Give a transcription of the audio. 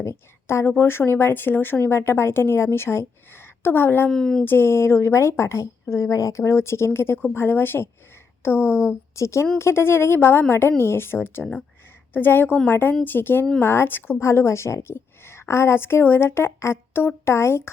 তার উপর শনিবার ছিল, শনিবারটা বাড়িতে নিরামিষ হয়, তো ভাবলাম যে রবিবারেই পাঠাই। রবিবারে একেবারে ও চিকেন খেতে খুব ভালোবাসে, তো চিকেন খেতে যেয়ে দেখি বাবা মাটন নিয়ে এসেছে ওর জন্য। তো যাই হোক, ও মাটন, চিকেন, মাছ খুব ভালোবাসে আর কি। আর আজকের ওয়েদারটা এতটাই।